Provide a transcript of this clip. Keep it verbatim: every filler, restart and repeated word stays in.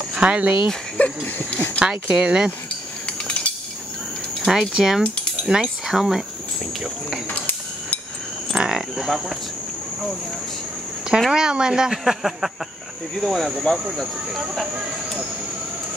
Hi, Lee. Hi, Caitlin. Hi, Jim. Nice helmet. Thank you. All right. You go backwards? Oh, gosh. Turn around, Linda. If you don't want to go backwards, that's okay. I'll go backwards. Okay.